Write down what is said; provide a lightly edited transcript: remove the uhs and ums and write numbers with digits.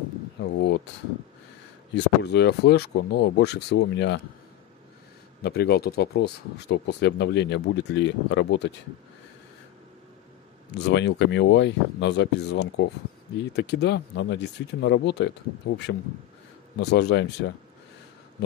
Вот. Используя флешку, но больше всего меня напрягал тот вопрос, что после обновления будет ли работать звонилка MIUI на запись звонков. И таки да, она действительно работает. В общем, наслаждаемся.